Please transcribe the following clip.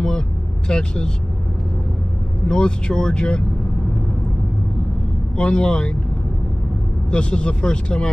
Texas, North Georgia, online. This is the first time I